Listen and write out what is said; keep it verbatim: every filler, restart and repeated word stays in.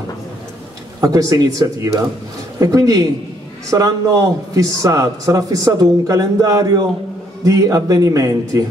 A questa iniziativa e quindi saranno fissati, sarà fissato un calendario di avvenimenti.